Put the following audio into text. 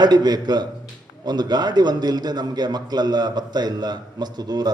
ಗಾಡಿ ಬೇಕು. ಒಂದು ಗಾಡಿ ಒಂದು ಇಲ್ಲದೆ ನಮಗೆ ಮಕ್ಕಳೆಲ್ಲ ಬರ್ತಾ ಇಲ್ಲ, ಮಸ್ತು ದೂರ.